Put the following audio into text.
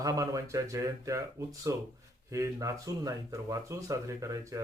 महामानवांच्या जयंत्या, उत्सव हे नाचून नाही तर वाचून साजरे करायचे.